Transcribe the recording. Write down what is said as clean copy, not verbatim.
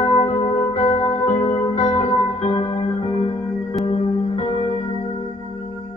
(no speech)